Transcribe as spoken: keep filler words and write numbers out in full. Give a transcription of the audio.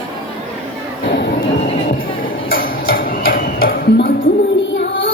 മധുമണിയാ.